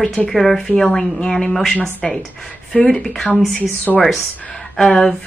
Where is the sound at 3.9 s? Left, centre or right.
Centre.